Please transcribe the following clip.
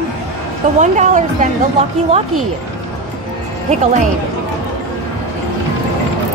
The $1 spin, the lucky, lucky. Pick a lane.